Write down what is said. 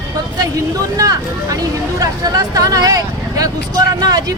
फक्त हिंदूंना आणि हिंदू राष्ट्राला स्थान आहे. या घुसखोरांना अजिबात.